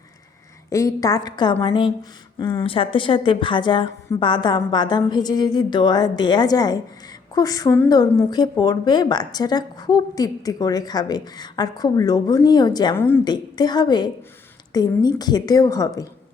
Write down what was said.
এই টাটকা মানে সাথে সাথে ভাজা বাদাম ভেজে যদি দেয়া যায়, খুব সুন্দর মুখে পড়বে, বাচ্চারা খুব তৃপ্তি করে খাবে। আর খুব লোভনীয় যেমন দেখতে হবে তেমনি খেতেও হবে।